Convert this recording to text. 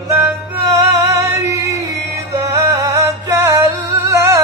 والنهار إذا جلاها.